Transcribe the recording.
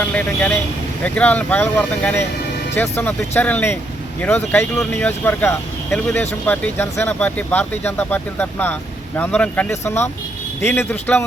వేయడం కానీ, విగ్రహాలను పగలగొడటం కానీ చేస్తున్న దుశ్చర్యల్ని ఈరోజు కైకలూరు నియోజకవర్గ తెలుగుదేశం పార్టీ, జనసేన పార్టీ, భారతీయ జనతా పార్టీల తరఫున మేమందరం ఖండిస్తున్నాం. దీన్ని దృష్టిలో